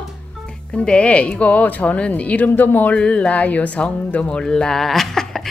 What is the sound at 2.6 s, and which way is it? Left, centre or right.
Speech, left.